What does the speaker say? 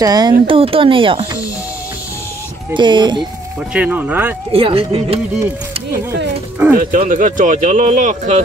Trận tu tuần này rồi. Chị có trên nó đấy. Đi đi đi đi. Cho nó có trò cho lo lo.